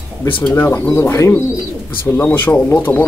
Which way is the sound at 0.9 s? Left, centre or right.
Left.